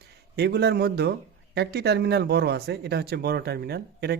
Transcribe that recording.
এগুলার মধ্যে একটি টার্মিনাল বড় আছে, এটা হচ্ছে বড় টার্মিনাল, এটা।